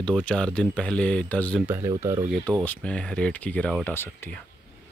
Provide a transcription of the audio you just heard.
2-4 दिन पहले, 10 दिन पहले उतारोगे तो उसमें रेट की गिरावट आ सकती है।